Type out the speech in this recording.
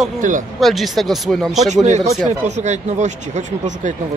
Tyle. LG z tego słyną, szczególnie wersja V. Chodźmy poszukać nowości, chodźmy poszukać nowości.